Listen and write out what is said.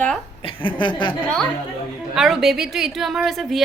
ন? আৰু বেবীটো এইটো আমাৰ হৈছে।